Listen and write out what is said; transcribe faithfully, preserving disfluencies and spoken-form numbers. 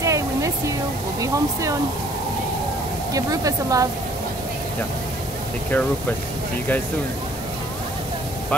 Day. We miss you. We'll be home soon. Give Rufus a love. Yeah. Take care, Rufus. See you guys soon.